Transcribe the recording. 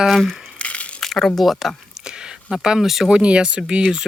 Робота. Напевно, сьогодні я собі